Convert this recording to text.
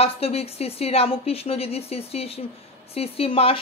বাস্তবিক শ্রী শ্রী রামকৃষ্ণ যদি শ্রী শ্রী শ্রী শ্রী মা।